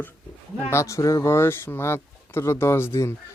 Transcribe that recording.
বাছুরের বয়স মাত্র 10 দিন।